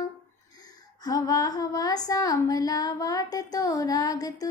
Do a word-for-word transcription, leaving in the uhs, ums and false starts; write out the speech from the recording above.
हवा हवासा मला वाटतो राग.